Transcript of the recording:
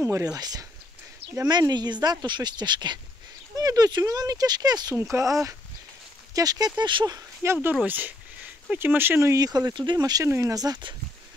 Уморилася. Для мене їзда то щось тяжке. Ні, доцю, воно не тяжке сумка, а тяжке те, що я в дорозі. Хоч і машиною їхали туди, машиною назад.